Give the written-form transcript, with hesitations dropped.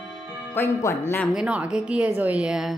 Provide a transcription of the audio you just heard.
Quanh quẩn làm cái nọ cái kia rồi.